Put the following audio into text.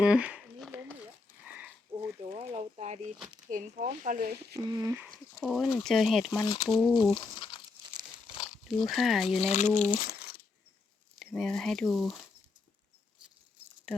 อันนี้ล้มหมดแล้ว โอ้โหแต่ว่าเราตาดีเห็นพร้อมกันเลย ทุกคนเจอเห็ดมันปู ดูค่ะอยู่ในรู เดี๋ยวแม่ให้ดู